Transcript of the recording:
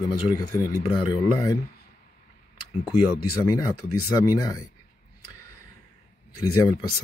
Le maggiori catene librarie online, in cui ho disaminato, disaminai, utilizziamo il passato.